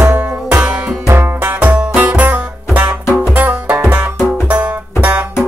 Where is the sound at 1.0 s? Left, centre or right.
Right.